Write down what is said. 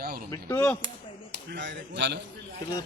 आवरून ठेव. बिट्टू. झालं.